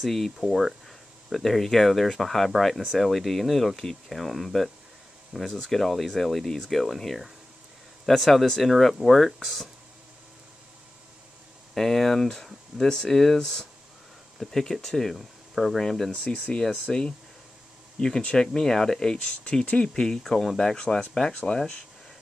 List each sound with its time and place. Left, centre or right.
0.0 s speech: centre
11.7 s speech: centre
15.8 s speech: centre